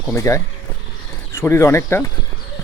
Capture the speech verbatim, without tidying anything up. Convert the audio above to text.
কমে যায়, শরীর অনেকটা।